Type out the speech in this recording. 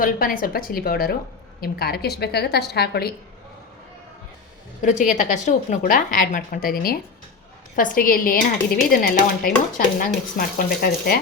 ಸ್ವಲ್ಪನೇ ಸ್ವಲ್ಪ chilli powder, ನಿಮ್ಮ ಖಾರಕ್ಕೆ ಎಷ್ಟು ಬೇಕಾಗುತ್ತೆ ಅಷ್ಟು ಹಾಕೊಳ್ಳಿ. ರುಚಿಗೆ ತಕ್ಕಷ್ಟು ಉಪ್ಪನ್ನು ಕೂಡ ಆ್ಯಡ್ ಮಾಡ್ಕೊತಾ ಇದ್ದೀನಿ. ಫಸ್ಟಿಗೆ ಇಲ್ಲಿ ಏನು ಹಾಕಿದ್ದೀವಿ ಇದನ್ನೆಲ್ಲ ಒಂದು ಟೈಮು ಚೆನ್ನಾಗಿ ಮಿಕ್ಸ್ ಮಾಡ್ಕೊಳ್ಬೇಕಾಗುತ್ತೆ.